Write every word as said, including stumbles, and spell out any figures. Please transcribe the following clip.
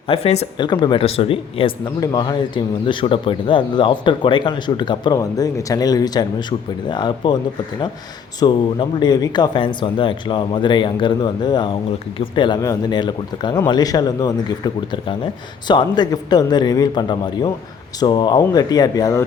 Hi friends, welcome to Metro Story. Yes, நம்மளுடைய Mahanadi team வந்து shoot up போயிட்டு இருந்தது. அது ஆஃப்டர் கொடைக்கானல் ஷூட்டுக்கு அப்புறம் வந்து இங்கே சென்னையில் ரீச் ஆகிற மாதிரி ஷூட் போயிடுது. அப்போ வந்து பார்த்திங்கன்னா, ஸோ நம்மளுடைய வீக்கா ஃபேன்ஸ் வந்து ஆக்சுவலாக மதுரை அங்கேருந்து வந்து அவங்களுக்கு கிஃப்ட் எல்லாமே வந்து நேரில் கொடுத்துருக்காங்க. மலேசியாவிலேருந்து வந்து கிஃப்ட்டு கொடுத்துருக்காங்க. ஸோ அந்த கிஃப்ட்டை வந்து ரிவீல் பண்ணுற மாதிரியும், ஸோ அவங்க டிஆர்பி, அதாவது.